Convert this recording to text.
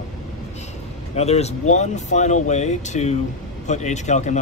Now there is one final way to put HCalcML